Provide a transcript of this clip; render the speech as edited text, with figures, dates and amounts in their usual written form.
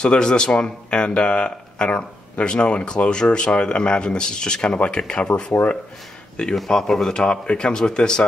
So there's this one, and there's no enclosure, so I imagine this is just kind of like a cover for it that you would pop over the top. It comes with this